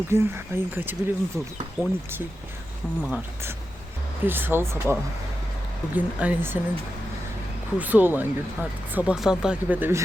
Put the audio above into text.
Bugün ayın kaçı biliyor musunuz? 12 Mart. Bir salı sabahı. Bugün Anise'nin kursu olan gün. Artık sabahtan takip edebilirsiniz.